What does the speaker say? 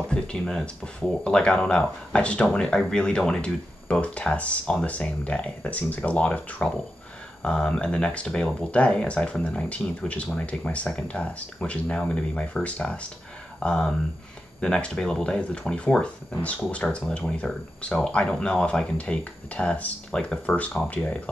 15 minutes before. Like, I don't know. I just don't want to, I really don't want to do both tests on the same day. That seems like a lot of trouble. And the next available day, aside from the 19th, which is when I take my second test, which is now going to be my first test, the next available day is the 24th, and school starts on the 23rd. So I don't know if I can take the test, like the first CompTIA A+